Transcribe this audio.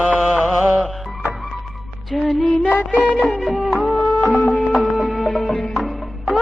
জানি না কেন।